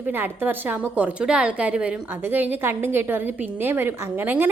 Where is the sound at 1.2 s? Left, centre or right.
Centre.